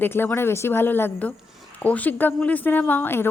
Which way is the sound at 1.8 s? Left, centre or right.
Left.